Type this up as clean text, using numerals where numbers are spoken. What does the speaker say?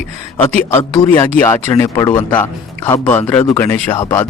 ಅತಿ ಅದ್ದೂರಿಯಾಗಿ ಆಚರಣೆ ಪಡುವಂತ ಹಬ್ಬ ಅಂದ್ರೆ ಅದು ಗಣೇಶ ಹಬ್ಬ.